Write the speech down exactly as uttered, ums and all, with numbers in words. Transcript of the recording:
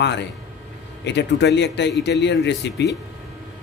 এটা টোটালি একটা Italian recipe.